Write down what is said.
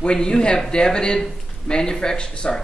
When you have debited